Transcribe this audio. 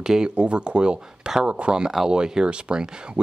Breguet Overcoil Parachrom alloy hairspring.